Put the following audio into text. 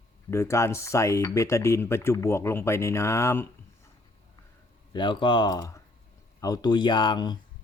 โดยการใส่เบตาดีนประจุบวกลงไปในน้ำ แล้วก็ เอาตัวยาง